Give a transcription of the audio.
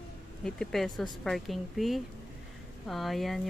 80 pesos parking fee. Ayan.